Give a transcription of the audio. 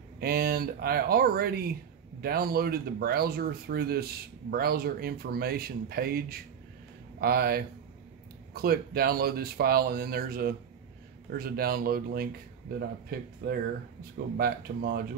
And I already downloaded the browser through this browser information page. I click download this file, and then there's a download link that I picked there. Let's go back to modules.